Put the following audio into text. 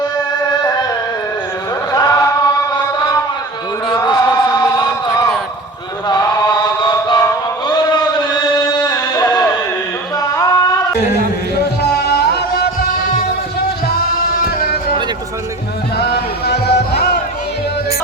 গৌড়ীয় বৈষ্ণব সম্মেলন কাটিহাট। একটু সরেন দেখি।